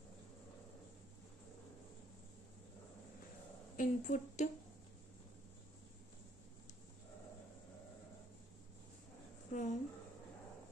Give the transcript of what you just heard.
Input from.